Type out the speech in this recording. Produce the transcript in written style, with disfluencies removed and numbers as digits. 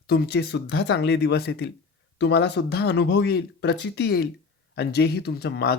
तुमचे सुद्धा चांगले दिवस येतील, तुम्हाला सुद्धा अनुभव येईल, प्रचिती येईल आणि जेही तुमचं माग.